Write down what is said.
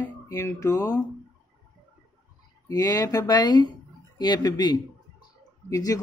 Into F by FB is.